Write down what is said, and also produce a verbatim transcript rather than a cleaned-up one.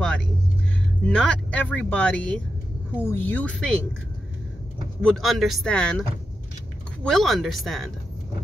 Not everybody who you think would understand will understand.